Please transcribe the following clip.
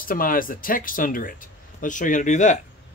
Customize the text under it. Let's show you how to do that.